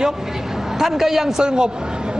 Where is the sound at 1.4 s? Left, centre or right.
Right.